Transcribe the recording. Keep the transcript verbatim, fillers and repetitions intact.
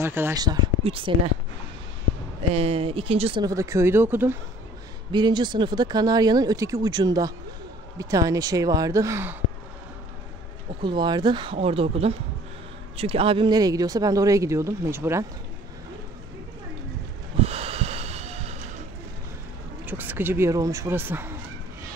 Arkadaşlar üç sene. Ee, ikinci sınıfı da köyde okudum. Birinci sınıfı da Kanarya'nın öteki ucunda bir tane şey vardı. Okul vardı. Orada okudum. Çünkü abim nereye gidiyorsa ben de oraya gidiyordum mecburen. Of. Çok sıkıcı bir yer olmuş burası.